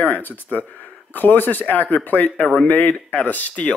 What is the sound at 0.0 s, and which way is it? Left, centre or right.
Speech, left.